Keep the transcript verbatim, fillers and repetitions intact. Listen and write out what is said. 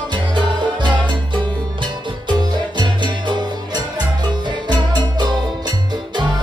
(no speech)